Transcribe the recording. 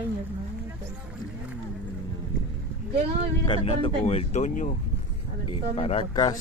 Caminando con el Toño en Paracas.